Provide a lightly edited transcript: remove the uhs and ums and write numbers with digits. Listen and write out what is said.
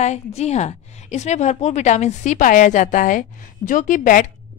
जी हाँ, इसमें भरपूर विटामिन सी पाया जाता है जो कि बैड।